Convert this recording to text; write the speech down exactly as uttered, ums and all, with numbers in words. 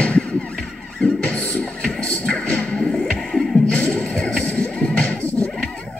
Supercast.